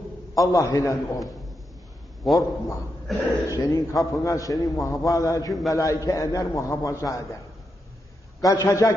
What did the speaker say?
Allah ile ol. Korkma. Senin kapına seni muhafaza için melaike ener muhafaza eder. Kaçacak.